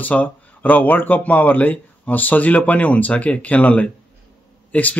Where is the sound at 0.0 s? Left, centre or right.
Left.